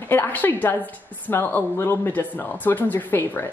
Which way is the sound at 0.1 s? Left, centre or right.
Left.